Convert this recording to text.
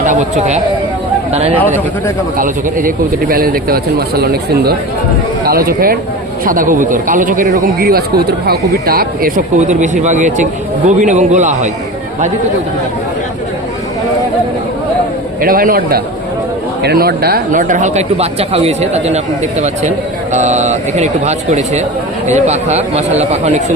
ডাবর চোখে দাঁড়ায়, কালো চোখের। এই যে কবুতরটি ব্যালেন্স দেখতে পাচ্ছেন, মাশাআল্লাহ অনেক সুন্দর। কালো চোখের সাদা কবুতর, কালো চোখের এরকম গিরিবাজ কবুতর পাওয়া খুবই টাফ। এসব কবুতর বেশিরভাগই হচ্ছে গোবিন এবং গোলা হয়। ভাই দ্বিতীয় কবুতরটি দেখেন। এটা ভাই নড্ডা, এটা নড্ডা, নড্ডার হালকা একটু বাচ্চা খাওয়িয়েছে, তার জন্য আপনি দেখতে পাচ্ছেন এখানে একটু ভাঁজ করেছে। এই যে পাখা, মাশাআল্লাহ পাখা অনেক সুন্দর।